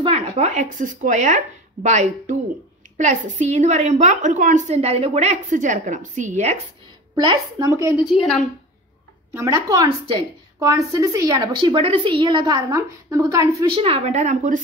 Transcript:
1. അപ്പോൾ x square by 2 plus c എന്ന് പറയുമ്പോൾ ഒരു കോൺസ്റ്റന്റ്, അതിന്റെ കൂടെ എക്സ് ചേർക്കണം, C X plus നമുക്ക് എന്ത് ചെയ്യണം? നമ്മുടെ കോൺസ്റ്റന്റ് സി ആണ്. പക്ഷെ ഇവിടെ ഒരു സി ഉള്ള കാരണം നമുക്ക് കൺഫ്യൂഷൻ ആവേണ്ട, നമുക്കൊരു.